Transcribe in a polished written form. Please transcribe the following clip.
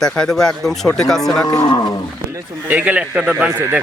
দেখাই দেবো একদম সঠিক আছে নাকি। এই গেলে একটা দাঁত ভাঙছে। দেখ।